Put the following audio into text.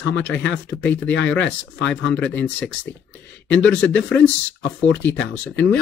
How much I have to pay to the IRS? 560. And there's a difference of 40,000. And we